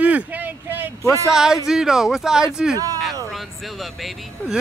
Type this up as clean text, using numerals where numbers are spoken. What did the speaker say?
What's the IG though? What's the IG? At Fronzilla, baby.